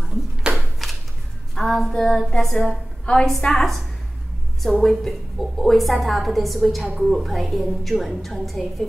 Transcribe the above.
And that's how it starts. So we set up this WeChat group in June 2015.